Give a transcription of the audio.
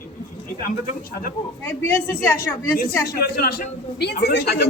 এটা আমরা যখন সাজাবো। এই বিএনসিসি আসো, বিএনসিসি আসো। একজন আসেন, আমরা সাজাবো।